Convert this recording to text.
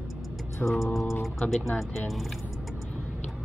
So, kabit natin.